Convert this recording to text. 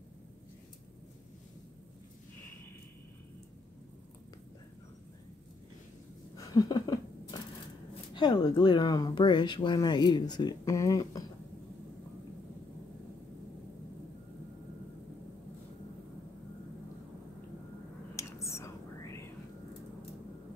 Hella glitter on my brush. Why not use it? Right? So pretty.